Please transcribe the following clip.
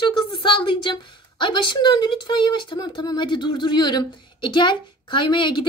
Çok hızlı sallayacağım. Ay başım döndü, lütfen yavaş. Tamam tamam, hadi durduruyorum. Gel kaymaya gidelim.